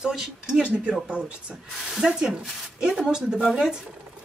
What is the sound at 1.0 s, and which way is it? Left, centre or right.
Speech, right.